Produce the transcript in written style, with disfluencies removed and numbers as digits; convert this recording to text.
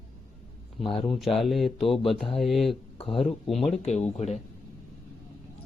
મારું ચાલે તો બધાએ ઘર ઉમળકે ઉઘડે.